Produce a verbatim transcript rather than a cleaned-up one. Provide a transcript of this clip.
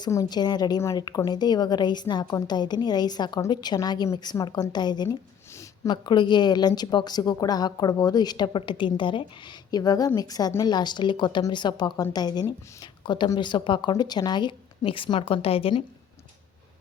ಮುಂಚೆನೇ ರೆಡಿ ಮಾಡಿ ಇಟ್ಕೊಂಡಿದ್ದೆ. ಇವಾಗ ರೈಸ್ನ ಹಾಕ್ಕೊತಾ ಇದ್ದೀನಿ. ರೈಸ್ ಹಾಕ್ಕೊಂಡು ಚೆನ್ನಾಗಿ ಮಿಕ್ಸ್ ಮಾಡ್ಕೊತಾ ಇದ್ದೀನಿ. ಮಕ್ಕಳಿಗೆ ಲಂಚ್ ಬಾಕ್ಸಿಗೂ ಕೂಡ ಹಾಕ್ಕೊಡ್ಬೋದು, ಇಷ್ಟಪಟ್ಟು ತಿಂತಾರೆ. ಇವಾಗ ಮಿಕ್ಸ್ ಆದಮೇಲೆ ಲಾಸ್ಟಲ್ಲಿ ಕೊತ್ತಂಬರಿ ಸೊಪ್ಪು ಹಾಕ್ಕೊತಾ ಇದ್ದೀನಿ. ಕೊತ್ತಂಬರಿ ಸೊಪ್ಪು ಹಾಕ್ಕೊಂಡು ಚೆನ್ನಾಗಿ ಮಿಕ್ಸ್ ಮಾಡ್ಕೊತಾ ಇದ್ದೀನಿ.